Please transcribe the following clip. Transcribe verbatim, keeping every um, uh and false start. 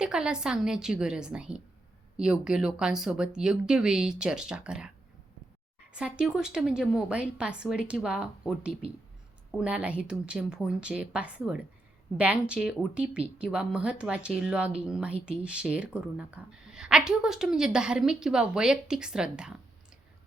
प्रत्येकाला सांगण्याची गरज नाही. योग्य लोकांसोबत योग्य वेळी चर्चा करा. सातवी गोष्ट म्हणजे मोबाईल पासवर्ड किंवा O T P. कुणालाही तुमचे फोनचे पासवर्ड, बँकचे O T P किंवा महत्त्वाचे लॉगिन माहिती शेअर करू नका. आठवी गोष्ट म्हणजे धार्मिक किंवा वैयक्तिक श्रद्धा.